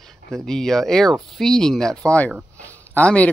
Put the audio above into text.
The air feeding that fire. I made a